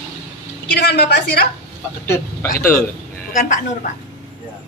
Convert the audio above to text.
Iki dengan Bapak Sira? Pak Ketut. Pak Ketut. Bukan Pak Nur, Pak. Ya.